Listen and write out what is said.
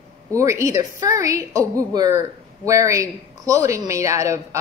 We were either furry or we were wearing clothing made out of